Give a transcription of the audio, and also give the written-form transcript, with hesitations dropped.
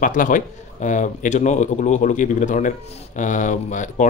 পাতলা হয়। এজন্য ওগুলো হলো গিয়ে বিভিন্ন ধরনের।